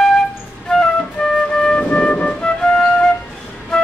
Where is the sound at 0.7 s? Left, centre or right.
Centre.